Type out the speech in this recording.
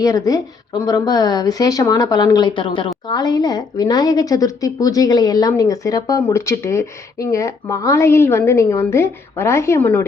செய்யறது ரொம்ப ரொம்ப விசேஷமான பலன்களை தரும். காலையில் விநாயகர் சதுர்த்தி பூஜைகளை எல்லாம் நீங்கள் சிறப்பாக முடிச்சுட்டு நீங்கள் மாலையில் வந்து நீங்கள் வந்து வராகி அம்மனுடைய.